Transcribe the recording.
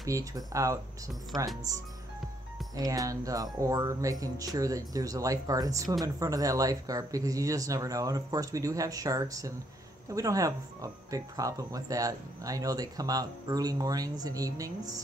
Beach without some friends, and or making sure that there's a lifeguard and swim in front of that lifeguard, because you just never know. And of course we do have sharks, and we don't have a big problem with that. I know they come out early mornings and evenings.